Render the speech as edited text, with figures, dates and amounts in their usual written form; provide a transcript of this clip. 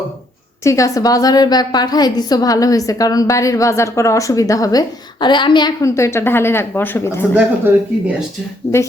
ঠিক আছে, বাজারের ব্যাগ পাঠাই দিছো, ভালো হয়েছে, কারণ বাড়ির বাজার করা অসুবিধা হবে। আরে আমি এখন তো এটা ঢালে রাখবো, অসুবিধা নেই। আচ্ছা দেখো তো কি নিয়ে আসছে। দেখি।